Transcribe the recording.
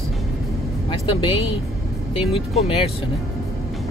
Mas também tem muito comércio, né?